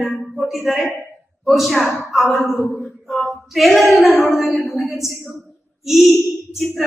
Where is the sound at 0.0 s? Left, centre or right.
Centre.